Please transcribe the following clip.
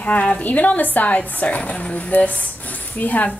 Have, even on the sides, sorry, I'm gonna move this. We have